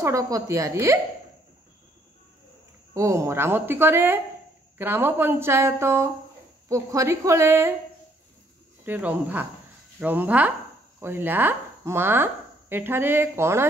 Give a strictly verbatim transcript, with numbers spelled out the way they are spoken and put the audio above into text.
ସଡ଼କ ତିଆରି ଓ ମରାମତି କରେ। ଗ୍ରାମ ପଞ୍ଚାୟତ ପୋଖରୀ ଖୋଳେ। ରମ୍ଭା ରମ୍ଭା କହିଲା, ମା, ଏଠାରେ କ'ଣ?